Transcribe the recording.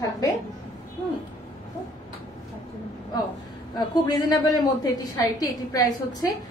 থাকবে। ও খুব রিজনেবলের মধ্যে এটি শাড়িটি, এটি প্রাইস হচ্ছে